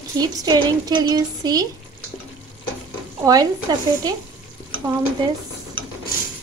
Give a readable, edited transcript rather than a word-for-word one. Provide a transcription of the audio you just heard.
Keep stirring till you see oil separating from this.